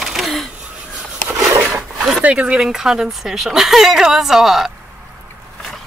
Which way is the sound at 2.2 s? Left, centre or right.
Right.